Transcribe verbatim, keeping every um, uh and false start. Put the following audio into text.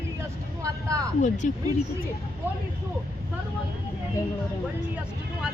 ಅಷ್ಟು ಅಲ್ಲ. ವಜ್ಜೆ. Military, police, ಸರ್ವ ಬಳ್ಳಿಯಷ್ಟು.